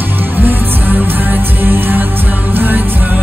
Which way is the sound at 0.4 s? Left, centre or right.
Right.